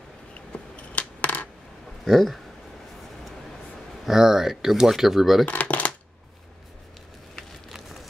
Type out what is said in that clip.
Yeah. All right. Good luck, everybody.